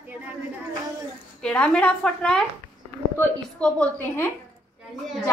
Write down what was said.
टेढ़ा मेढ़ा फट रहा है, तो इसको बोलते हैं।